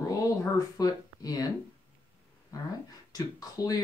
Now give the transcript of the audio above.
Roll her foot in, all right, to clear.